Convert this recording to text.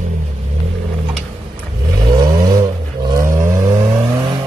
(no speech)